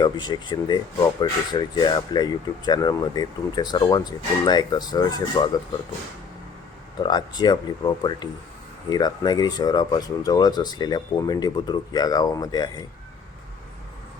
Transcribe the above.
अभिषेक Shinde, property search या आपल्या YouTube चॅनलमध्ये तुमचे सर्वांचे पुन्हा एकदा सहर्ष स्वागत करतो. तर आजची आपली प्रॉपर्टी ही रत्नागिरी शहरापासून जवळच असलेल्या पोमेंडी बुद्रुक या गावामध्ये आहे.